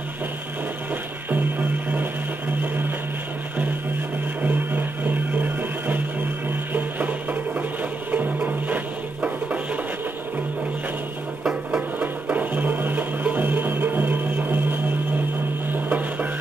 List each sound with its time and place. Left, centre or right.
1.3 s music: right
4.4 s music: right
12.0 s music: right
15.7 s a sound: right